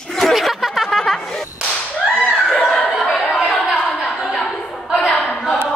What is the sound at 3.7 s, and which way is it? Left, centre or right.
Chuckle, left.